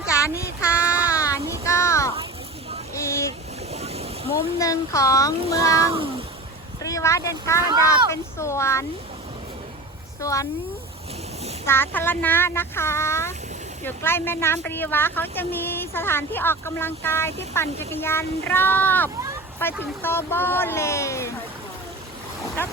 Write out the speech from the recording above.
จ๋านี่ค่ะ นี่ก็ อีก มุมหนึ่งของเมือง รีวาเดนกาดาเป็นสวน สาธารณะนะคะ อยู่ใกล้แม่น้ำรีวาเขาจะมีสถานที่ออกกำลังกายที่ปั่นจักรยานรอบ ไปถึงโตโบเล